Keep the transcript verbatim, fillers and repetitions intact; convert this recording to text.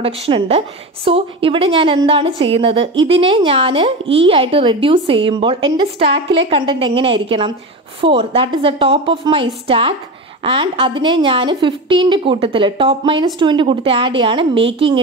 Introduction ഉണ്ട്. So ഇവിടെ ഞാൻ എന്താണ് ചെയ്യുന്നത്? ഇതിനെ ഞാൻ ഇ ആയിട്ട് റെഡ്യൂസ് ചെയ്യുമ്പോൾ എന്റെ സ്റ്റാക്കിലെ കണ്ടന്റ് എങ്ങനെയായിരിക്കണം? Four, that is the top of my stack. And അതിനെ ഞാൻ ഫിഫ്റ്റീന്റെ കൂട്ടത്തിൽ, ടോപ്പ് മൈനസ് ടുവിന്റെ കൂട്ടത്തിൽ ആഡ് ചെയ്യാണ്, മേക്കിംഗ്.